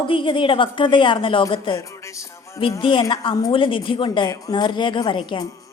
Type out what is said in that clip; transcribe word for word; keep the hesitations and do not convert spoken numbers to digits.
ലൗകികതയുടെ വക്രതയാർന്ന ലോകത്ത് വിദ്യ എന്ന അമൂല്യ നിധി കൊണ്ട് നേർരേഖ വരയ്ക്കാൻ.